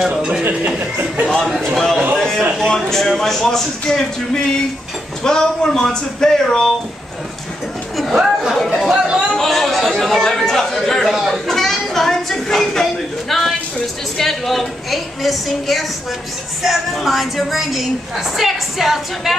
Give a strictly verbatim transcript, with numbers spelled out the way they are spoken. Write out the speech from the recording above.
On the twelfth day of lawn care, my bosses gave to me twelve more months of payroll. Oh, eleven trucks are dirty. Ten lines are creeping. Nine crews to schedule. Eight missing gas slips. Seven lines are ringing. Six sales to